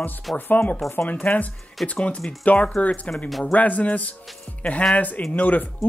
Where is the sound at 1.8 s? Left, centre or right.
Centre.